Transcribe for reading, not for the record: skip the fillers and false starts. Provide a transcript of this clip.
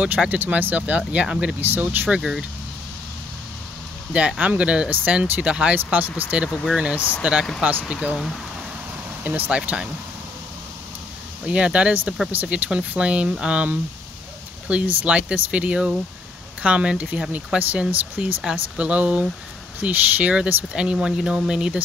Attracted to myself. Yeah, I'm going to be so triggered that I'm going to ascend to the highest possible state of awareness that I could possibly go in this lifetime. But yeah, that is the purpose of your twin flame. Please like this video, comment if you have any questions, please ask below. Please share this with anyone you know may need this.